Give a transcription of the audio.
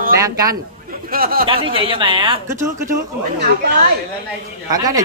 Đang canh. Canh cái gì vậy mẹ? Kích thước, kích thước. Khoảng cái này.